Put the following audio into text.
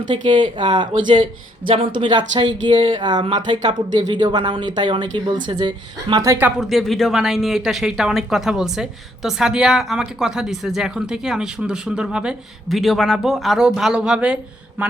থেকে ওই যে যেমন তুমি রাজশাহী গিয়ে মাথায় কাপড় দিয়ে ভিডিও বানাওনি, তাই অনেকেই বলছে যে মাথায় কাপড় দিয়ে ভিডিও বানাইনি, এটা সেইটা অনেক কথা বলছে। তো সাদিয়া আমাকে কথা দিছে যে এখন থেকে আমি সুন্দর সুন্দরভাবে ভিডিও বানাবো, আরও ভালোভাবে। মানে।